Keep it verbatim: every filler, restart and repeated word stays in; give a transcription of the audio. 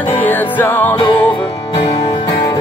It's all over.